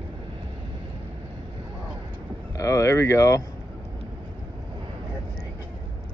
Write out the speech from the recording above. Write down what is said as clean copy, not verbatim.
Oh, there we go.